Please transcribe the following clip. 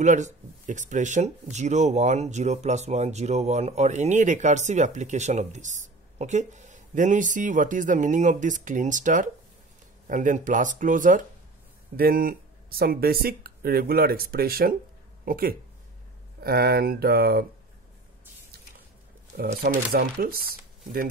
Regular expression 0 1 0 plus 1 0 1 or any recursive application of this. Okay, then we see what is the meaning of this Kleene star and then plus closure, then some basic regular expression, okay, and some examples, then